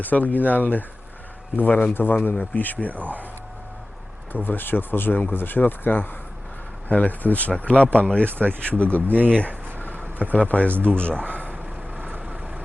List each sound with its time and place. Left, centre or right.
0.0 s speech: left
2.3 s speech: left
4.3 s speech: left
8.2 s speech: right
8.7 s speech: left
9.0 s speech: right
10.2 s speech: left
10.7 s speech: right
11.0 s speech: left